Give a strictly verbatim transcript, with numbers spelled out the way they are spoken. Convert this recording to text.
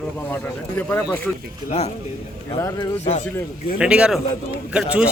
మాట్లాడే చెప్పారా ఫస్ట్? ఇలా లేదు, జెర్సీ లేదు. రెడ్డి గారు, ఇక్కడ చూసి.